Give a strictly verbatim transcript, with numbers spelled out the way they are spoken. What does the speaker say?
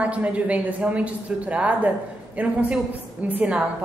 Máquina de vendas realmente estruturada, eu não consigo ensinar um.